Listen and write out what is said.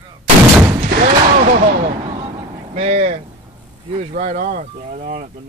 Oh, man, you was right on. Right on it, but.